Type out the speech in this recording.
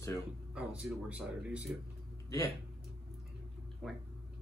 Too. I don't see the word cider. Do you see it? Yeah. Where?